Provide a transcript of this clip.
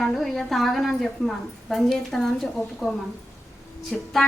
ఇక తాగనని చెప్పమాను, బంద్ చేస్తానని ఒప్పుకోమను. చెప్తా.